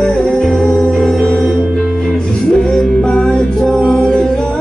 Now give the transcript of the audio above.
Sleep, my darling.